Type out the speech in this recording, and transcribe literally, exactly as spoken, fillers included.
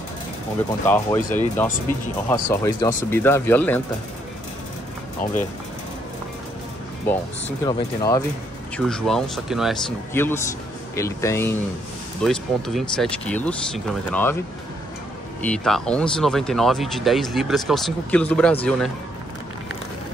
Vamos ver quanto tá o arroz aí, deu uma subidinha. Nossa, o arroz deu uma subida violenta. Vamos ver. Bom, cinco e noventa e nove, tio João, só que não é cinco quilos. Ele tem dois ponto vinte e sete quilos, cinco e noventa e nove. E tá onze e noventa e nove de dez libras, que é os cinco quilos do Brasil, né?